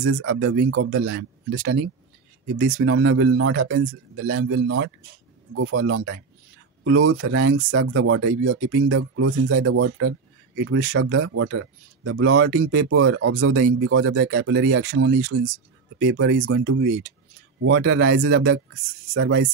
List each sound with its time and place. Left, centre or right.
0.0 s speech: right